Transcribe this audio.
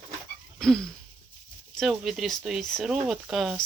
Це у відрі стоїть сироватка.